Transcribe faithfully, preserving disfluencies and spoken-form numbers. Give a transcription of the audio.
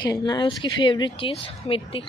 खेलना है, उसकी फेवरेट चीज़ मिट्टी।